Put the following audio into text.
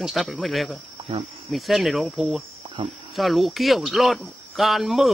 ตัดไปไม่แล้วก็ ครับ มีเส้นในโรงภู ครับ ซาลูเขี้ยวลอดการเมื่อ